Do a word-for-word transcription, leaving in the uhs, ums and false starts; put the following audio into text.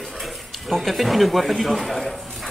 Ton café, tu ne bois pas du tout.